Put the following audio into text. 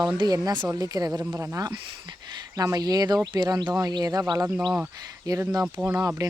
வந்து என்ன சொல்லிக்கிற விரும்புகிறேன்னா, நம்ம ஏதோ பிறந்தோம், ஏதோ வளர்ந்தோம், இருந்தோம், போனோம்.